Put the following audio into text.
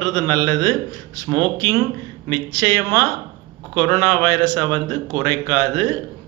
நல்லது. ஸ்மோக்கிங் நிச்சயமாக கொரோனா வைரஸை வந்து குறைக்காது.